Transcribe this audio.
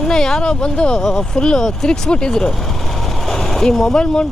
ಮೊನ್ನೆ ಯಾರೋ ಬಂದು ಫುಲ್ಲು ತಿರುಗಿಸ್ಬಿಟ್ಟಿದ್ರು ಈ ಮೊಬೈಲ್ ಮೌಂಟ್.